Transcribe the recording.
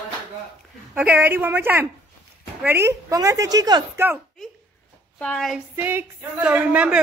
Okay, ready? One more time. Ready? Pónganse, chicos. Go. 5, 6. So remember,